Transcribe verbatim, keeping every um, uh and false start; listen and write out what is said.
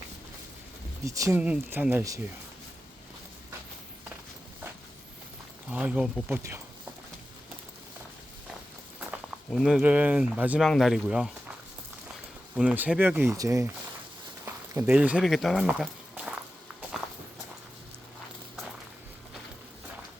미친 듯한 날씨예요. 아, 이거 못 버텨. 오늘은 마지막 날이고요. 오늘 새벽에 이제 내일 새벽에 떠납니다.